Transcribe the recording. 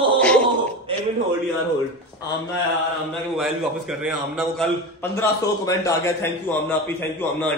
एक minute hold यार, hold. आमना यार, आमना के मोबाइल भी वापस कर रहे हैं। आमना को कल 1500 कमेंट आ गया, thank you Amna आपी, thank you Amna.